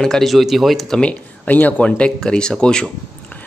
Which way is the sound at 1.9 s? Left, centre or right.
Centre.